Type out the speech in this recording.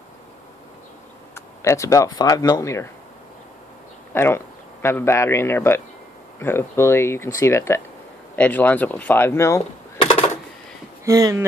That's about 5 millimeter. I don't have a battery in there, but hopefully you can see that that edge lines up with 5 mil. And